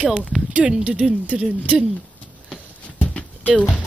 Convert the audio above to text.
Go. Dun dun dun dun dun. Ew.